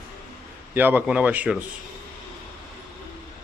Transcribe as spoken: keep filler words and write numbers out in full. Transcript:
Yağ bakımına başlıyoruz.